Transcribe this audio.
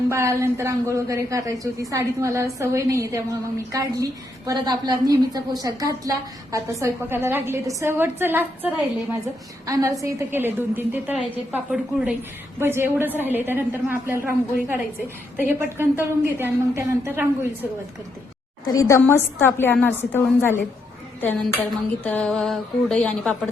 बाळानंतर आंघोळ वगैरे करायची होती. साडीत मला सवय नाही, त्यामुळे मग मी काढली. परत आपला नेहमीचा पोशाख घातला. आता स्वयंपाकाला लागले. तर शेवटचं लास्टचं राहिले माझं. अनारसे इथं केले दोन तीन, ते तळायचे, पापड, कुरडई, भजे एवढंच राहिले. त्यानंतर मग आपल्याला रांगोळी काढायचे. तर हे पटकन तळून घेते आणि मग त्यानंतर रांगोळीला सुरुवात करते. तर इथं मस्त आपले अनारसे तळून झालेत. त्यानंतर मग इथं कुरडई आणि पापड.